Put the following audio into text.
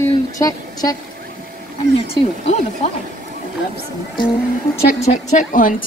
Check, check. I'm here too. Oh, the flag. Check, check, check. 1,